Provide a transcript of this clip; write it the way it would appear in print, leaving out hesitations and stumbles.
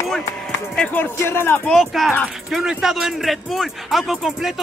Bull. Mejor cierra la boca. Yo no he estado en Red Bull, hago completo.